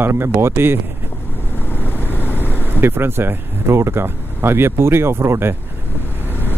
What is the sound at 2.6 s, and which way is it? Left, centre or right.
Speech, right.